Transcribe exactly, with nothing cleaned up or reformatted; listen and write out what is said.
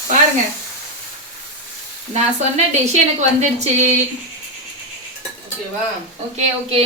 பாருங்க, நான் சொன்ன டிஷ் எனக்கு வந்துருச்சு. ஓகேவா? Okay okay.